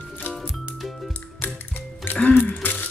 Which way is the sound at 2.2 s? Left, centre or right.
Left.